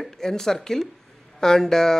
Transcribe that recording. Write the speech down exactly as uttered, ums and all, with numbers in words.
Encircle and uh,